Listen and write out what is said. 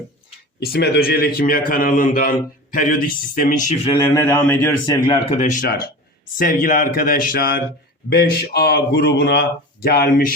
İsmet Hoca ile Kimya kanalından periyodik sistemin şifrelerine devam ediyoruz sevgili arkadaşlar. Sevgili arkadaşlar, 5A grubuna gelmiş.